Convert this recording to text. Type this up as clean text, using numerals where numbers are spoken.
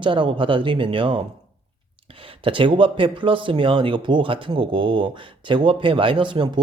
문자라고 받아들이면요. 자, 제곱 앞에 플러스면 이거 부호 같은 거고, 제곱 앞에 마이너스면 부호